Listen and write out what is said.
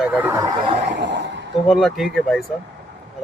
गाडी. तो बोलला, "ठीक है भाई साहब."